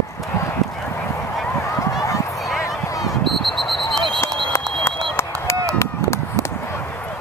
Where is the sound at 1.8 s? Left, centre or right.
Left.